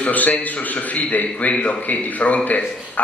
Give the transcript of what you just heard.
Sensus fidei, quello che di fronte